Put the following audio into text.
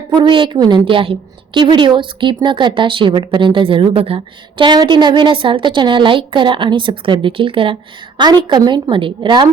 पूर्वी एक विनंती आहे की व्हिडिओ स्किप न करता शेवटपर्यंत जरूर बघा. चॅनलवरती नवीन असाल तर चॅनल लाईक करा आणि सबस्क्राईब देखील करा आणि कमेंटमध्ये राम.